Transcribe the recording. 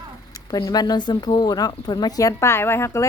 เพิ่นบ้านโนนชมพูเนาะเพิ่นมาเขียนป้ายไว้เฮาก็เลย